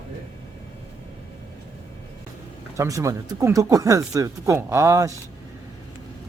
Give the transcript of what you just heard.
잠시만요. 뚜껑 덮고 해놨어요. 뚜껑. 아씨.